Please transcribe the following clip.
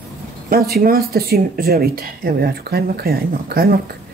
Znači, mastite čim želite. Evo ja ću kajmaka, ja imam kajmak.